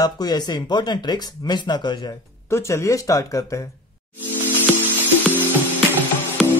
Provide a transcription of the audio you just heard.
आप कोई ऐसे important tricks miss ना कर जाए। तो चलिए स्टार्ट करते हैं।